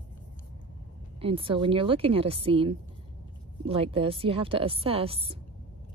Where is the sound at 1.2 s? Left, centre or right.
Centre.